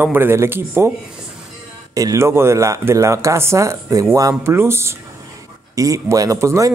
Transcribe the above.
Nombre del equipo, el logo de la casa de OnePlus. Y bueno, pues no hay